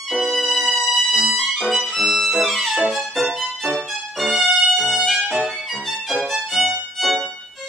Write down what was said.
(no speech)